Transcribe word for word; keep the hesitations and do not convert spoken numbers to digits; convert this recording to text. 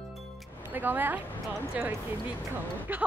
你講咩啊？趕住去見 Miko。